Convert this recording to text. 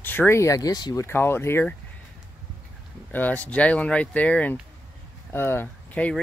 Tree, I guess you would call it here. It's Jalen right there, and Kayri